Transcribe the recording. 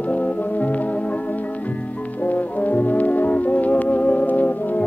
(no speech)